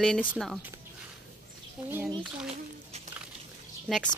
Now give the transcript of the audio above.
Linis na oh. Ayan. Next.